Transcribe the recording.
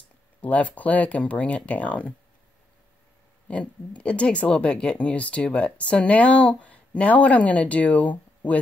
Left click and bring it down. And it takes a little bit getting used to, but so now what I'm going to do with